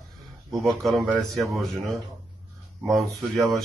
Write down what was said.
Bu bakkalın veresiye borcunu Mansur Yavaş.